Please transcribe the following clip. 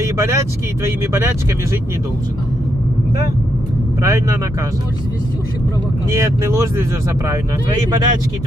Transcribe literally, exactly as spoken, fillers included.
Болячки и твоими болячками жить не должен. Да? Правильно она каже. Ложь, звездюшь и провокация. Нет, не ложь, звездешь, а правильно. Твои болячки.